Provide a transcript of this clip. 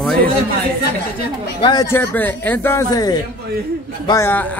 Vaya, Chepe, entonces, vaya.